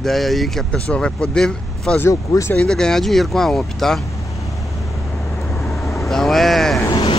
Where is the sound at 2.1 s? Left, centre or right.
Left.